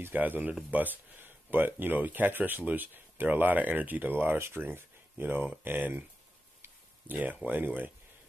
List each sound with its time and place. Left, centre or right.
0.0 s speech: right